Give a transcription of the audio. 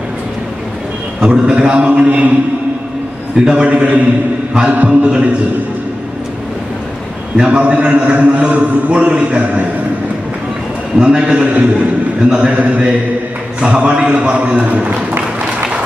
അവിടുത്തെ ഗ്രാമങ്ങളിൽ ഇടവഴികളിൽ കാൽപന്ത് കളിച്ച്, ഞാൻ പറഞ്ഞിട്ടുണ്ട്, അദ്ദേഹം നല്ലൊരു ഫുട്ബോൾ കളിക്കാരനായിരുന്നു, നന്നായിട്ട് കളിക്കുമായിരുന്നു എന്ന് അദ്ദേഹത്തിന്റെ സഹപാഠികൾ പറഞ്ഞ് ഞാൻ കേട്ടിട്ടുണ്ട്.